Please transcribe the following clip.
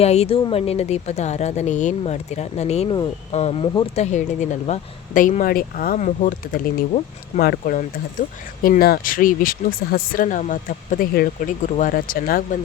ಐದು ಮಣ್ಣಿನ ದೀಪದ ಆರಾಧನೆ ಏನು ಮಾಡ್ತೀರಾ, ನಾನೇನು ಮುಹೂರ್ತ ಹೇಳಿದ್ದೀನಲ್ವ, ದಯಮಾಡಿ ಆ ಮುಹೂರ್ತದಲ್ಲಿ ನೀವು ಮಾಡ್ಕೊಳ್ಳುವಂತಹದ್ದು. ಇನ್ನು ಶ್ರೀ ವಿಷ್ಣು ಸಹಸ್ರನಾಮ ತಪ್ಪದೆ ಹೇಳ್ಕೊಳ್ಳಿ. ಗುರುವಾರ ಚೆನ್ನಾಗಿ ಬಂದಿದೆ.